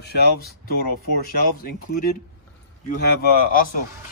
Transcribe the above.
Shelves, total 4 shelves included. You have also